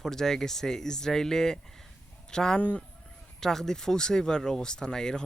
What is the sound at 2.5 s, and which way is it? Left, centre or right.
Speech, left.